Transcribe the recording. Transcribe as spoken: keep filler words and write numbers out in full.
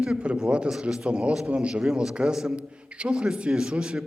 Перебувати з Христом Господом, живим, воскреслим, що в Христі Ісусі.